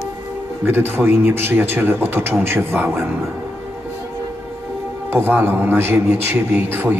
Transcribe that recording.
Gdy twoi nieprzyjaciele otoczą cię wałem, powalą na ziemię ciebie i twoje.